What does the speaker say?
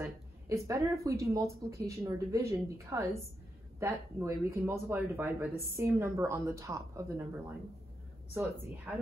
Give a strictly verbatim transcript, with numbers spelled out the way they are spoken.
It's better if we do multiplication or division because that way we can multiply or divide by the same number on the top of the number line. So let's see, how do